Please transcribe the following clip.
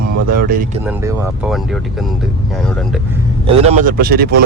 ഉമ്മ അവിടെ ഇരിക്കുന്നുണ്ട്, വാപ്പ വണ്ടി ഓടിക്കുന്നുണ്ട്, ഞാനിവിടെ ഉണ്ട്. എന്തിനമ്മ ചെർപ്പുളശ്ശേരി പോണ?